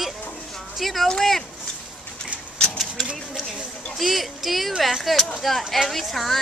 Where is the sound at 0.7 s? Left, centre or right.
Centre.